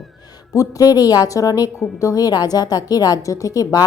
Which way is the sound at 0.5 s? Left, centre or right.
Left.